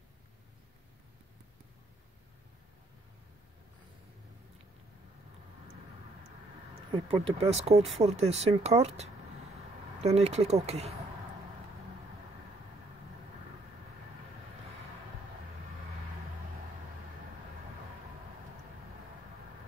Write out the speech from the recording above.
I put the passcode for the SIM card, then I click OK.